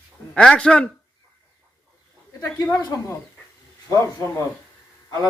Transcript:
Action. এটা কিভাবে সম্ভব? সব সম্ভব। আল্লাহ।